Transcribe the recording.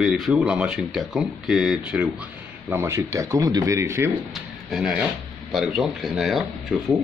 Vérifiez la machine تاعكم كي تشريو la machine تاعكم de vérifier هنايا par exemple هنايا تشوفوا.